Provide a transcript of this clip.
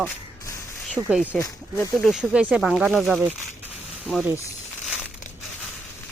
শুকাইছে, যতটুকু শুকাইছে ভাঙ্গানো যাবে মরিচ।